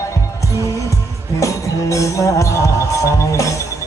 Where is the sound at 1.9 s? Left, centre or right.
Left.